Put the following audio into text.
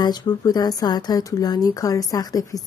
مجبور بودن ساعت‌های طولانی کار سخت.